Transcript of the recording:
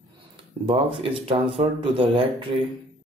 Box is transferred to the rack tray.